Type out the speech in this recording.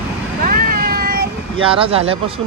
Bye. यारा झाल्यापासून.